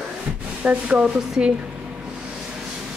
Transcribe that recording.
Let's go to see.